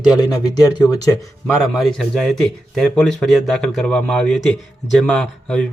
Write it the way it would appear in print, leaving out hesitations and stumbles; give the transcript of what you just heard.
વિદ્યાલયના વિદ્યાર્થીઓ વચ્ચે મારામારી સર્જાઈ હતી, ત્યારે પોલીસ ફરિયાદ દાખલ કરવામાં આવી હતી, જેમાં.